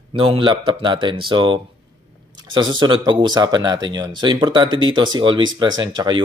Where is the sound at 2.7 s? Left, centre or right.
Centre.